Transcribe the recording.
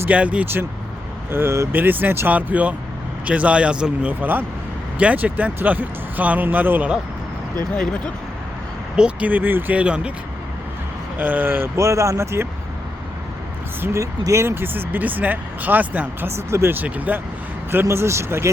Geldiği için birisine çarpıyor, ceza yazılmıyor falan. Gerçekten trafik kanunları olarak, Defne, elimi tut. Bok gibi bir ülkeye döndük. Bu arada anlatayım. Şimdi diyelim ki siz birisine kasten, kasıtlı bir şekilde kırmızı ışıkta.